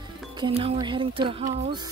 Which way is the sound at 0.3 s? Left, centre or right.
Right.